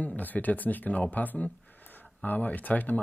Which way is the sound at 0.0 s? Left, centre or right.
Left.